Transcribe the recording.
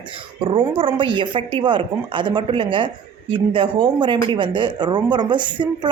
ரொம்ப ரொம்ப எஃபெக்டிவாக இருக்கும். அது மட்டும் இல்லைங்க, இந்த ஹோம் ரெமெடி வந்து ரொம்ப ரொம்ப சிம்பிளாக.